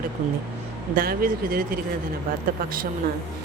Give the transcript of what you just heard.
దావీదుకు ఎదురు తిరిగిన తన భర్త పక్షమున.